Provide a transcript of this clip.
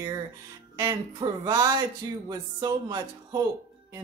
And provide you with so much hope.